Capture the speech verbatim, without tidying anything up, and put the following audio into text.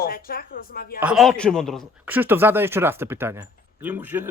Rzeczach rozmawiamy. A o czym on rozmawia? Krzysztof, zadaj jeszcze raz te pytanie. Nie muszę.